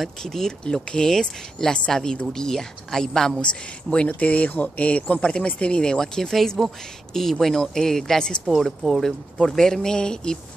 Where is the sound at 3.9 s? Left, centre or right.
Left.